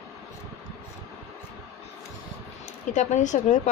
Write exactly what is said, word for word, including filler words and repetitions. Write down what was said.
इथं आपण हे सगळे.